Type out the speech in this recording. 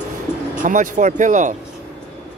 How much for a pillow?